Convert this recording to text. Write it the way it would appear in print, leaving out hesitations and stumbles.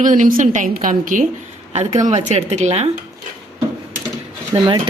20 நிமிஷம் டைம் காமிக்கி அதுக்கு நம்ம வச்சு எடுத்துக்கலாம். இந்த மாதிரி.